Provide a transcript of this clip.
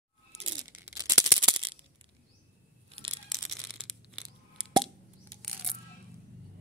(no speech)